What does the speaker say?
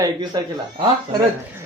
21 तारखेला. हा, खरंच.